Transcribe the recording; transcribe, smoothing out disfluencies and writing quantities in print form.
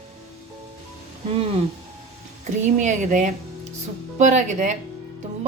ಕ್ರೀಮಿಯಾಗಿದೆ, ಸೂಪರಾಗಿದೆ ತುಂಬ.